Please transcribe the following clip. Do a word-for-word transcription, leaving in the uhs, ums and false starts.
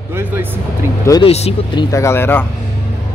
dois dois cinco trinta. dois dois cinco trinta, galera, ó.